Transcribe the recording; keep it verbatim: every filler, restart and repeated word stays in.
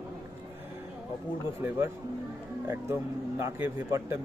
অপূর্ব flavour, একদম নাকে ভেপারটা।